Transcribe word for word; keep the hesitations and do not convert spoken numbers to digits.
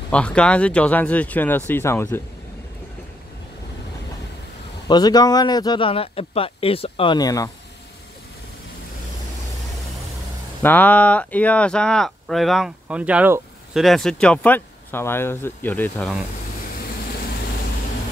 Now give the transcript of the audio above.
哇，刚刚是九三四圈的四一三五四。我是刚刚列车长的一百一十二年了。然后一二三号瑞芳洪家路十点十九分，刷牌都是有列车通。